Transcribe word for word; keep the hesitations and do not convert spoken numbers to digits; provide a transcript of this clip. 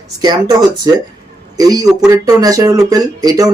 স্ক্যামটা হচ্ছে এই ওপরেরটাও natural Opel, এটাও।